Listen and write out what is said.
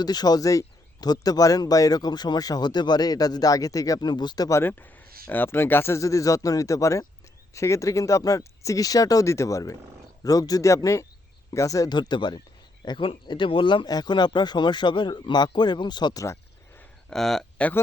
যদি সহজেই ধরতে পারেন বা এরকম সমস্যা হতে পারে এটা যদি আগে থেকে আপনি বুঝতে পারেন, আপনার গাছের যদি যত্ন নিতে পারেন, সেক্ষেত্রে কিন্তু আপনার চিকিৎসাটাও দিতে পারবে রোগ যদি আপনি গাছে ধরতে পারেন। এখন এটা বললাম, এখন আপনার সমস্যা হবে মাকড় এবং ছত্রাক। এখন।